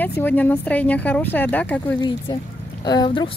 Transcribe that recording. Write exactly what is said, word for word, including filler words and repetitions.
Сегодня настроение хорошее, да, как вы видите. Вдруг